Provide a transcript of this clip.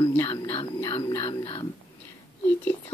Nom nom nom nom nom. You just